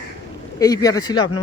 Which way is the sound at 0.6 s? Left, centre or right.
Centre.